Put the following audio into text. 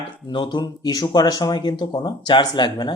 নতুন ইস্যু করার সময় কিন্তু কোনো চার্জ লাগবে না।